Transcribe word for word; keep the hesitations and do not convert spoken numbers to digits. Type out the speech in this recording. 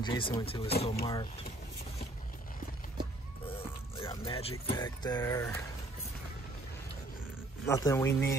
Jason went to is still marked. Uh, they got magic back there. Nothing we need.